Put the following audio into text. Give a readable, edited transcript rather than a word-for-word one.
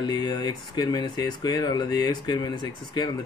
X square minus a square அல்லது a square minus x square அந்த.